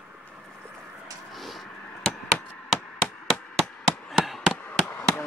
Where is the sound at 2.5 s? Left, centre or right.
Left.